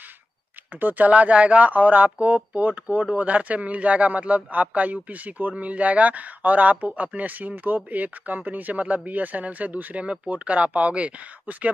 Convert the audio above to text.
तो चला जाएगा और आपको पोर्ट कोड उधर से मिल जाएगा, मतलब आपका UPC code मिल जाएगा और आप अपने सिम को एक कंपनी से मतलब BSNL से दूसरे में पोर्ट करा पाओगे। उसके।